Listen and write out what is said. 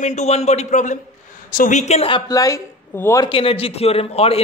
Into one body problem. So we can apply work energy theorem or